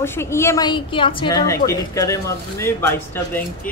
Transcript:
অবশ্যই ইএমআই কি আছে এটার উপরে? হ্যাঁ, ক্রেডিট কার্ডের মাধ্যমে 22টা ব্যাংকে।